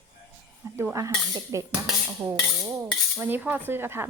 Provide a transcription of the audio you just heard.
มาดูอาหารเด็กๆนะคะ โอ้โห วันนี้พ่อซื้อกระทะ